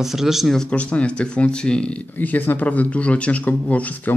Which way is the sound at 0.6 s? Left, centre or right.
Centre.